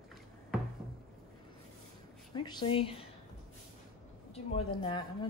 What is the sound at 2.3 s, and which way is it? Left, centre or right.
Speech, centre.